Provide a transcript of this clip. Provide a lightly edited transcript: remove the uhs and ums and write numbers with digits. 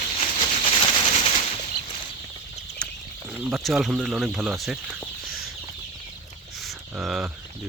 বাচ্চা আলহামদুলিল্লাহ অনেক ভালো আছে।